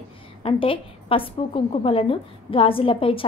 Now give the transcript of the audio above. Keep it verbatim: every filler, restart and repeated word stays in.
అంటే పసుపు కుంకుమలను గాజులపై.